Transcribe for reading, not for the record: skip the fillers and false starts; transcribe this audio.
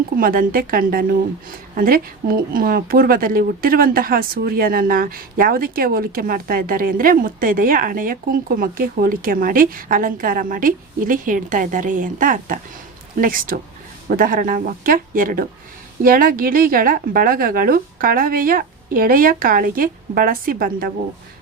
ಕುಂಕುಮದಂತೆ ಕಂಡನು. ಅಂದರೆ ಪೂರ್ವದಲ್ಲಿ ಹುಟ್ಟಿರುವಂತಹ ಸೂರ್ಯನನ್ನು ಯಾವುದಕ್ಕೆ ಹೋಲಿಕೆ ಮಾಡ್ತಾ ಇದ್ದಾರೆ ಅಂದರೆ ಮುತ್ತೈದೆಯ ಹಣೆಯ ಕುಂಕುಮಕ್ಕೆ ಹೋಲಿಕೆ ಮಾಡಿ ಅಲಂಕಾರ ಮಾಡಿ ಇಲ್ಲಿ ಹೇಳ್ತಾ ಇದ್ದಾರೆ ಅಂತ ಅರ್ಥ. ನೆಕ್ಸ್ಟು ಉದಾಹರಣಾ ವಾಕ್ಯ 2. ಎಳಗಿಳಿಗಳ ಬಳಗಗಳು ಕಳವೆಯ ಎಳೆಯ ಕಾಳಿಗೆ ಬಳಸಿ ಬಂದವು.